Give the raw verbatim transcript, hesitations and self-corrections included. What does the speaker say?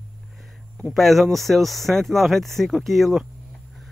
Com pesando seus cento e noventa e cinco quilos.